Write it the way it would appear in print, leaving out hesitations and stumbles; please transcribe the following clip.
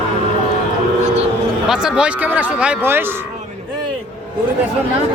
বাচ্চার বয়স কেমন আসবে ভাই? বয়স?